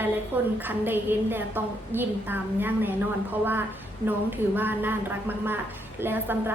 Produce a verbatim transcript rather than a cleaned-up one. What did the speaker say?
หลายๆคนคันได้เห็นแล้วต้องยิ้มตามอย่างแน่นอน เพราะว่าน้องถือว่าน่ารักมากๆ แล้วสำหรับ